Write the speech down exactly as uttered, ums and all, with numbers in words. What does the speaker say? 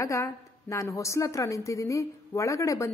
ಆಗ ನಾನು ಹೊಸಲತ್ರ ನಿಂತಿದ್ದೀನಿ, ಒಳಗಡೆ ಬನ್ನಿ.